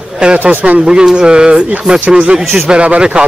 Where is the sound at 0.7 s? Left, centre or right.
Centre.